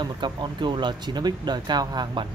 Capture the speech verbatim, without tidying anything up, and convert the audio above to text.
Một cặp Onkyo L chín năm X đời cao, hàng bản.